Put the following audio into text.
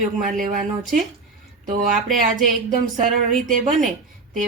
ઉપયોગમાં લેવાનો છે. તો આપણે આજે એકદમ સરળ રીતે બને તે.